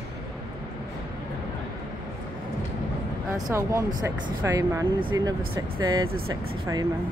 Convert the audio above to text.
I saw one sexy fireman, there's another sexy, there's a sexy fireman.